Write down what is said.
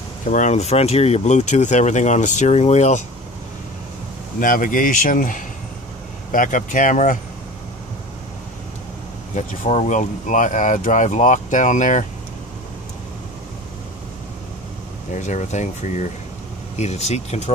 Come around to the front here, your Bluetooth, everything on the steering wheel, navigation, backup camera. Got your four-wheel drive lock down there. There's everything for your heated seat control.